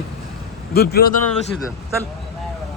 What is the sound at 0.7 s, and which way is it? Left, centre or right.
Speech, left.